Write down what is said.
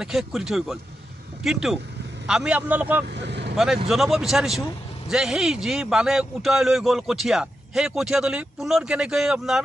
শেষ কৰি থৈ গ'ল। কিন্তু আমি আপোনালোকক মানে জনাব বিচাৰিছোঁ যে সেই যি বানে উটুৱাই লৈ গ'ল কঠীয়া, সেই কঠীয়াতলি পুনৰ কেনেকৈ আপোনাৰ।